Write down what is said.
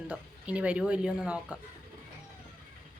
എന്തോ ഇനി വരുമോ ഇല്ലയോ എന്ന് നോക്കാം.